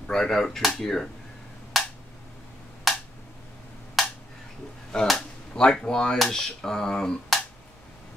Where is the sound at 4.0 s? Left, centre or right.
Centre.